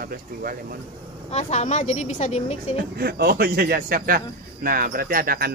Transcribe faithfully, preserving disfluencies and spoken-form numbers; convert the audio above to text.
belas dua lemon. Ah, sama, jadi bisa di mix ini. Oh iya ya, siap dah. Nah, berarti ada kan.